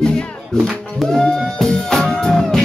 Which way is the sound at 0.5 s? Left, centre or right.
Centre.